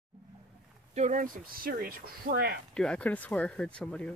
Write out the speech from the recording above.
Dude, we're in some serious crap. Dude, I could have swore I heard somebody.